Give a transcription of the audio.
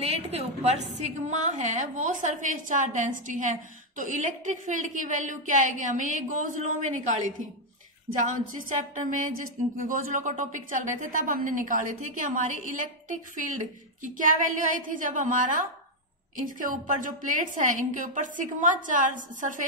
Plate के ऊपर sigma है वो surface charge density है, तो इलेक्ट्रिक फील्ड की वैल्यू क्या आएगी? हमें ये गॉस लॉ में निकाली थी, जहां जिस चैप्टर में जिस गॉस लॉ का टॉपिक चल रहे थे तब हमने निकाली थी कि हमारी इलेक्ट्रिक फील्ड की क्या वैल्यू आई थी जब हमारा इसके ऊपर जो प्लेट्स हैं इनके ऊपर sigma charge surface.